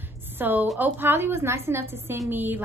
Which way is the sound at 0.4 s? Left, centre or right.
Right.